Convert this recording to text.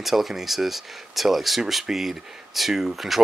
Telekinesis to like super speed to control.